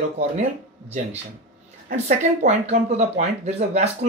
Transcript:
Corneal junction. And second point, come to the point, there is a vascular.